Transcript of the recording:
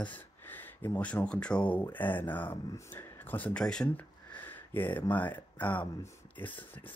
Emotional control and concentration. Yeah, my it's